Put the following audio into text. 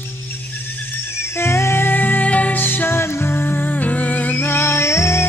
Xanana.